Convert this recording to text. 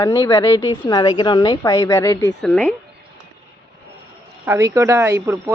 అన్ని వెరైటీస్ నా దగ్గర ఉన్నాయి, 5 వెరైటీస్ ఉన్నాయి. అవి కూడా ఇప్పుడు.